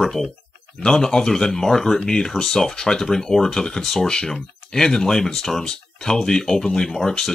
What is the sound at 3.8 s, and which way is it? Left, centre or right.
Speech, centre.